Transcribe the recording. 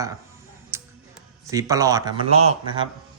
สีประหลอดอ่ะมันลอกนะครับ